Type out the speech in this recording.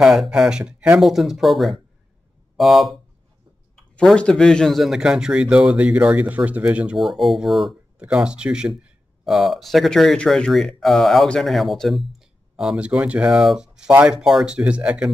Passion. Hamilton's program. First divisions in the country, though that you could argue the first divisions were over the Constitution. Secretary of Treasury Alexander Hamilton is going to have five parts to his